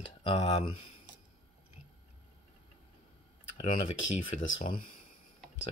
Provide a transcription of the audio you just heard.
I don't have a key for this one, so